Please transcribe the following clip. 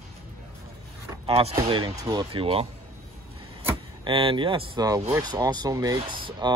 Oscillating tool, if you will. And yes, Worx also makes